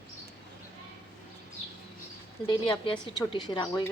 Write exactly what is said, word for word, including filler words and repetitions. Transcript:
Daily आपली अशी छोटीशी रांगोळी.